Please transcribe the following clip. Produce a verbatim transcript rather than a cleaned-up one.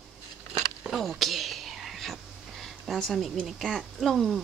โอเคครับ balsamic vinegar ลง